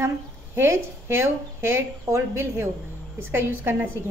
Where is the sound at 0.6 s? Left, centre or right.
Right.